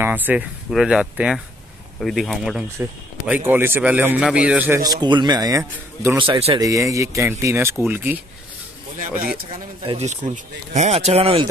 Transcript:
यहाँ से पूरा जाते हैं, अभी दिखाऊंगा ढंग से। भाई कॉलेज से पहले हम ना अभी जैसे स्कूल में आए हैं, दोनों साइड साइड ये हैं, ये कैंटीन है स्कूल की और ये जी स्कूल है, अच्छा खाना मिलता।